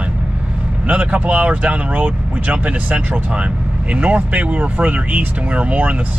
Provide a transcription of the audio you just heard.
Another couple hours down the road, we jump into Central Time. In North Bay, we were further east and we were more in the